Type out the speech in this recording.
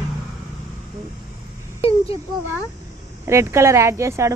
Red colour add చేశాడు.